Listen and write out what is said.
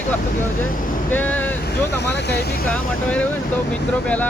એક વસ્તુ કહેવું છે કે જો તમારે કંઈ બી કામ અટવાઈ રહ્યું હોય ને, તો મિત્રો પહેલાં.